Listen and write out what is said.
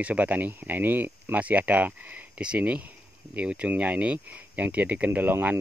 Sobat Tani. Nah, ini masih ada di sini di ujungnya ini yang dia di gendelongan